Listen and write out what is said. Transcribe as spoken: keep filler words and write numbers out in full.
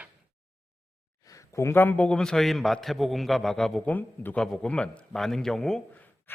공관복음서인 마태복음과 마가복음, 누가복음은 많은 경우